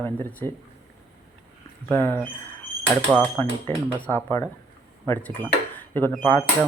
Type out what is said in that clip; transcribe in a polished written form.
வெந்துருச்சு. இப்போ அடுப்பை ஆஃப் பண்ணிவிட்டு நம்ம சாப்பாடை வடிச்சுக்கலாம். இது கொஞ்சம் பார்த்து தான்.